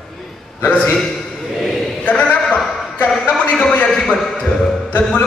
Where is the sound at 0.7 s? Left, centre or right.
Left.